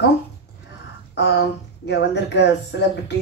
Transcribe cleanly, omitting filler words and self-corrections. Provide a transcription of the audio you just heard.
இங்கே வந்திருக்க செலிபிரிட்டி.